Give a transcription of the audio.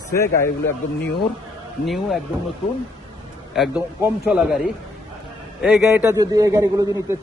গাড়িগুলো একদম নিউ, একদম নতুন, একদম কম চলা গাড়ি। এই গাড়িগুলো যদি নিতে।